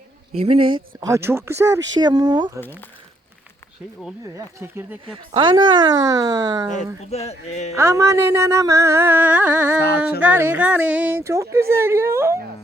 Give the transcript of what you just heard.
Yemin et. Ay çok güzel bir şey ama o. Tabii. Şey oluyor ya, çekirdek yapısı. Ana. Evet, bu da Aman enan aman. Salçalarımız. Gari gari. Çok güzel ya.